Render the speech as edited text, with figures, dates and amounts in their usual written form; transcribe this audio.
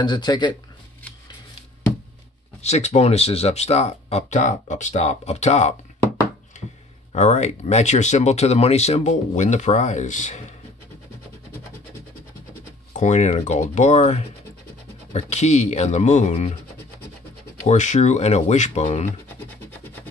Ticket. 6 bonuses up stop, up top, up stop, up top. All right, match your symbol to the money symbol, win the prize. Coin and a gold bar, a key and the moon, horseshoe and a wishbone.